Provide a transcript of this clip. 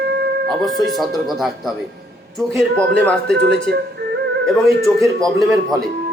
অবশ্যই সতর্ক থাকতে হবে। চোখের প্রবলেম আসতে চলেছে এবং এই চোখের প্রবলেমের ফলে।